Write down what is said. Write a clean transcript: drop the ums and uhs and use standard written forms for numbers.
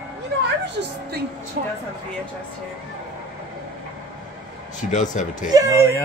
You know, I was just thinking. She does have a VHS tape. She does have a tape. Oh, yeah.